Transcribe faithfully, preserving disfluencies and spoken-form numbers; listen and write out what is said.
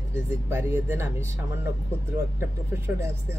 রিজিক বাড়িয়ে দেন। আমি সামান্য ক্ষুদ্র একটা প্রফেশনে আছি।